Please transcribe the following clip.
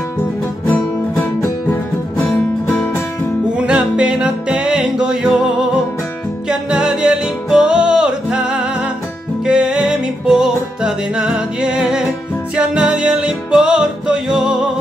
Una pena tengo yo que a nadie le importa, que me importa de nadie, si a nadie le importo yo.